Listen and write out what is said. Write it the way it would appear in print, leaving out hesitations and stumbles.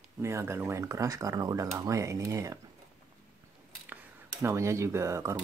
Ini agak lumayan keras karena udah lama ya ininya ya. Namanya juga karbu.